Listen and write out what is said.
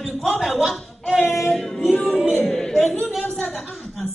Been called by what? A new name. A new name says that I can.